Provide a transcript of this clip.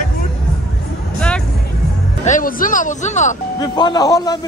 Sehr gut. Hey, wo sind wir? Wo sind wir? Wir fahren nach Holland.